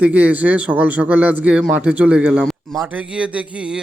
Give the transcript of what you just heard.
থেকে এসে সকাল সকালে আজকে মাঠে চলে গেলাম। মাঠে গিয়ে দেখি।